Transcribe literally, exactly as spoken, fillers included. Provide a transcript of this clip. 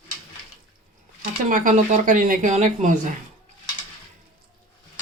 হাতে মাখানো তরকারি নাকি অনেক মজা।